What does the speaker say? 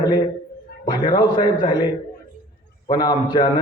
झाले, भालेराव साहेब झाले, पण आमच्यानं.